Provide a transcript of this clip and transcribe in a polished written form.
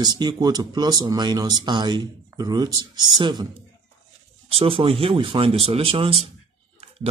Is equal to plus or minus I root 7. So from here we find the solutions.